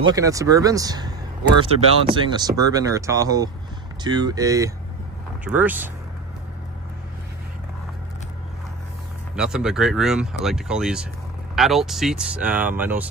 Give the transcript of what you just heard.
Looking at Suburbans, or if they're balancing a Suburban or a Tahoe to a Traverse, nothing but great room. I like to call these adult seats. I know